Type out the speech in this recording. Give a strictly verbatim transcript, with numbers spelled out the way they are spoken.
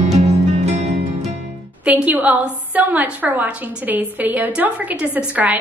Thank you all so much for watching today's video. Don't forget to subscribe.